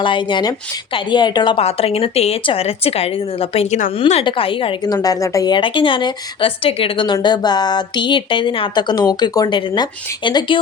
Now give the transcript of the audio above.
ഞാൻ കരിയായിട്ടുള്ള പാത്രം ഇങ്ങനെ തേച്ചൊരച്ച് കഴുകുന്നത്. അപ്പോൾ എനിക്ക് നന്നായിട്ട് കൈ കഴിക്കുന്നുണ്ടായിരുന്നു കേട്ടോ. ഇടയ്ക്ക് ഞാൻ റെസ്റ്റൊക്കെ എടുക്കുന്നുണ്ട്. തീ ഇട്ടതിനകത്തൊക്കെ നോക്കിക്കൊണ്ടിരുന്ന് എന്തൊക്കെയോ.